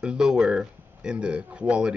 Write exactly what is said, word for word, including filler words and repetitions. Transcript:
lower in the quality.